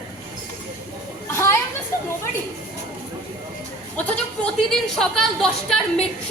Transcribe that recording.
I am just nobody. অথচ প্রতিদিন সকাল 10টার মেট্রো।